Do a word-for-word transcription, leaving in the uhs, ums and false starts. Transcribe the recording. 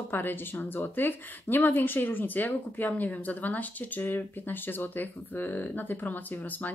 Parędziesiąt złotych. Nie ma większej różnicy. Ja go kupiłam, nie wiem, za dwanaście czy piętnaście złotych w, na tej promocji w Rossmannie.